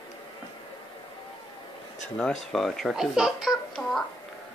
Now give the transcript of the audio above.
It's a nice fire truck, isn't it? Papa.